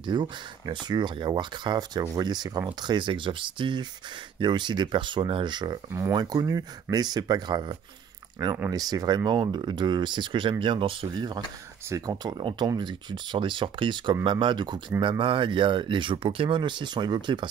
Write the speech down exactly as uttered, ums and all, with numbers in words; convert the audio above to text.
Vidéo. Bien sûr, il y a Warcraft, il y a, vous voyez, c'est vraiment très exhaustif. Il y a aussi des personnages moins connus, mais c'est pas grave. Hein, on essaie vraiment de, de... C'est ce que j'aime bien dans ce livre, c'est quand on, on tombe sur des surprises comme Mama de Cooking Mama, il y a les jeux Pokémon aussi sont évoqués parce